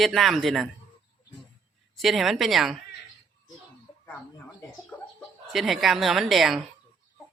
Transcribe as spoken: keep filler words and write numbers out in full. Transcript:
ช็ดน้ำตินั่น เช็ดให้มันเป็นหยัง กล้ามเนื้อมันแดง เช็ดให้กล้ามเนื้อมันแดง